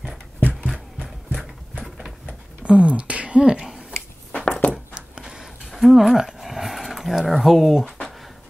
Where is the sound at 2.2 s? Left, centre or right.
Right.